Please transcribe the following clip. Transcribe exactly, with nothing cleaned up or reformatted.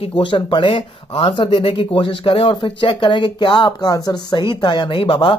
कि क्वेश्चन पढ़ें, आंसर देने की कोशिश करें और फिर चेक करें कि क्या आपका आंसर सही था या नहीं बाबा।